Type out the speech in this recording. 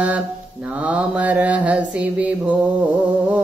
नामर्हसि विभो।